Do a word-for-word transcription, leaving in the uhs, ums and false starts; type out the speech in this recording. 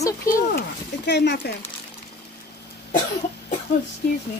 So pink. It came up in. Excuse me.